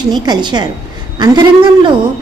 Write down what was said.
కలిశారు. అంతరంగంలో.